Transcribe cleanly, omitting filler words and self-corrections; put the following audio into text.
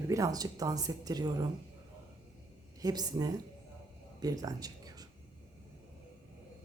Birazcık dans ettiriyorum. Hepsini birden çekiyorum.